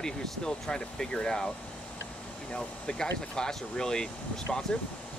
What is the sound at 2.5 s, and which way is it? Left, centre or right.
Speech, centre.